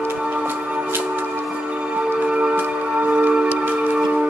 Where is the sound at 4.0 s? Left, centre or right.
Centre.